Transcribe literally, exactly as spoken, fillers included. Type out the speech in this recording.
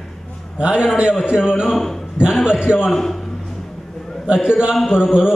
ராஜனுடைய வசியம் வேணும், தன வசியம் வேணும். வச்சுதான் குரு குரு.